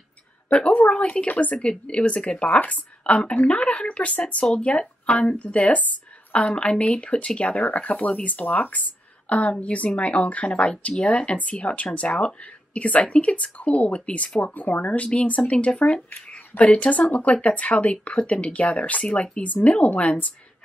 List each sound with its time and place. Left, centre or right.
0.7 s a woman's voice: left